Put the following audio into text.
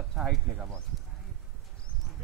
अच्छा हाइट लेगा बॉल।